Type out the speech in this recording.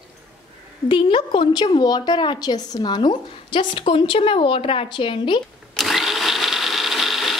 దీనిలో కొంచెం water add చేస్తున్నాను. జస్ట్ కొంచెమే వాటర్ యాడ్ చేయండి.